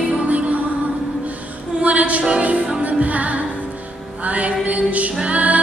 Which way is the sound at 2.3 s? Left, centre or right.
Right.